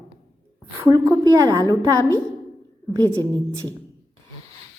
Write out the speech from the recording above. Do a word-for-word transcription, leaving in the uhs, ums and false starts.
ফুলকপি আর আলুটা আমি ভেজে নিচ্ছি।